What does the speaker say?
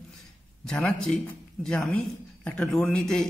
জানাচ্ছি যে আমি একটা লোন নিতে।